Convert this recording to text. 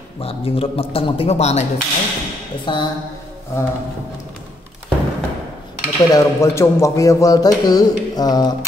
បាទយើងរត់មកតឹងបន្តិចមកបានហើយដោយសារនៅពេលដែលរង្វិលជុំរបស់វាវិលទៅគឺ។